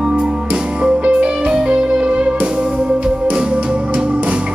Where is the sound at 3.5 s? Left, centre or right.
Right.